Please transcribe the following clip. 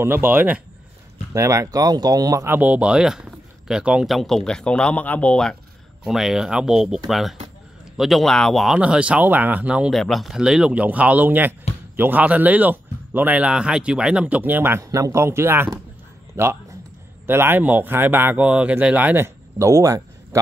Nó bởi này. Nè bạn, có một con mất áo bô bởi à. Kìa con trong cùng kìa, con đó mất áo bô bạn. Con này áo bô buộc ra này. Nói chung là vỏ nó hơi xấu bạn à, nó không đẹp đâu. Thanh lý luôn, dọn kho luôn nha. Dọn kho thanh lý luôn. Lô này là 2.750.000 nha bạn, 5 con chữ A. Đó. Tay lái 1 2 3 có cái tay lái này, đủ bạn.